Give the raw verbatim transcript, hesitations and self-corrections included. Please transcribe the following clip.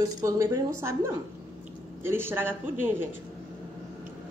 Meu esposo mesmo, ele não sabe, não. Ele estraga tudinho, gente.